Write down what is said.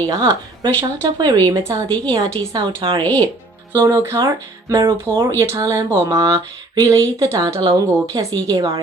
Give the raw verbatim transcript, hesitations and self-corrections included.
ကရုရှားတပ်ဖွဲ့တွေမကြာသေးခင်ကတည်ဆောက်ထားတဲ့ Volnovakha Mariupol ရထားလမ်းပေါ်မှာ relay သေတ္တာတစ်လုံးကိုဖျက်ဆီးခဲ့ပါ။